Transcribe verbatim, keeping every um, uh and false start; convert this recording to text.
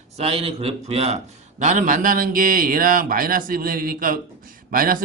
사인의 그래프야. 나는 만나는 게 얘랑 마이너스 이분의 일이니까 마이너스.